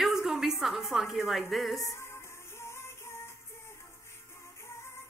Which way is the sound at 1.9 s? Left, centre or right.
Left.